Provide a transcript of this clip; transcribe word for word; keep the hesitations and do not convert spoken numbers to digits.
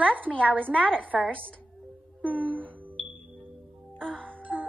Left me, I was mad at first. Mm.